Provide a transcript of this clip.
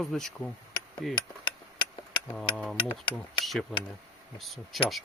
Зв'язочку і муфту зчеплення. Ось цю чашку.